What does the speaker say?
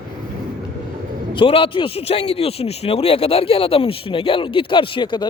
Sonra atıyorsun, sen gidiyorsun üstüne. Buraya kadar gel adamın üstüne. Gel git karşıya kadar.